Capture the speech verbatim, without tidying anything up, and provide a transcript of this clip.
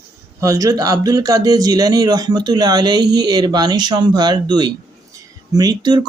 হজরত আব্দুল কাদের জিলানী রহমতুল্লাহ আলাইহি এর বাণী সম্ভার দুই। মৃত্যুর।